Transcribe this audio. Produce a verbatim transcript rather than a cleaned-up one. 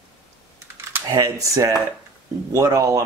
headset, what all